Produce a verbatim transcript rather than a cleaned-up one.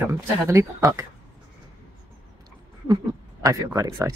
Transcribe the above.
Welcome to Hatherleigh Park. I feel quite excited.